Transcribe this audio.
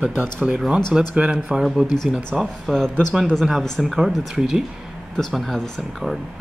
But that's for later on. So let's go ahead and fire both these units off. This one doesn't have a SIM card, the 3G. This one has a SIM card.